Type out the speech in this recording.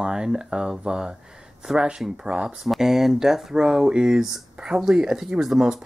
Line of thrashing props. And Deathrow is probably, I think he was the most